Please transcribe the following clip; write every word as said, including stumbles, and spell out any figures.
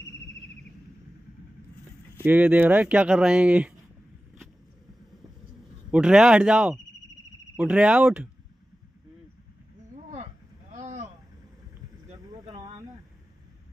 ये देख रहा है क्या कर रहे हैं ये। उठ रहा है, हट जाओ, उठ रहा है, उठ। जरूरत ना हमें।